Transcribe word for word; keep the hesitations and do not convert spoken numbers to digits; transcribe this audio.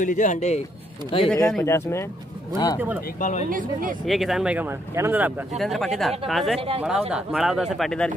लीजिए हंडे। पचास में। हाँ। ये किसान भाई का माल। क्या नाम था आपका? जितेंद्र पाटीदार। कहाँ से? मड़ावदा। मड़ावदा से पाटीदार।